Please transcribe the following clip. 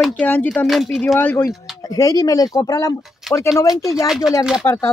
Que Angie también pidió algo y Heidi me le compra la... Porque no ven que ya yo le había apartado.